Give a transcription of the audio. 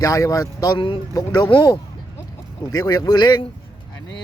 ยายว่าต้มบกโดมู กรุงเทพก็อยากมือเล้ง อันนี